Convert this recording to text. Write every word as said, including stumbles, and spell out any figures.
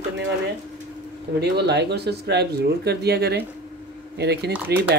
करने वाले हैं, तो वीडियो को लाइक और सब्सक्राइब ज़रूर कर दिया करें। ये देखिए थ्री।